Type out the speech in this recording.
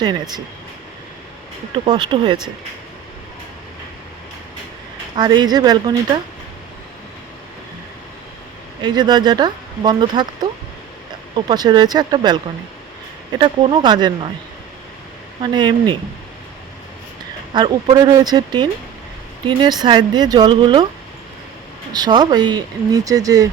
এনেছি, একটু কষ্ট হয়েছে। আর এই যে ব্যালকনিটা, এই যে দরজাটা বন্ধ থাকতো, ওপাশে রয়েছে একটা ব্যালকনি। এটা কোনো কাজের নয়, মানে এমনি। আর উপরে রয়েছে টিন, টিনের সাইড দিয়ে জলগুলো সব এই নিচে যে।